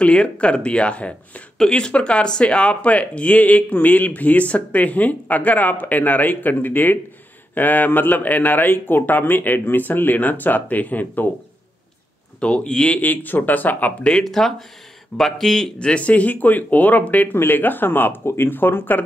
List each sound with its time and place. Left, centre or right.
0.0 s speech: centre
12.4 s speech: centre
13.0 s speech: left
14.1 s speech: centre
15.8 s speech: left